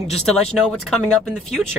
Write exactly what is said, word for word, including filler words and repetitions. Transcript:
Just to let you know what's coming up in the future.